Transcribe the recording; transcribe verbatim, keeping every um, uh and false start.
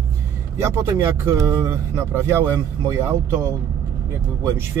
Ja potem, jak naprawiałem moje auto, jakby byłem świeży,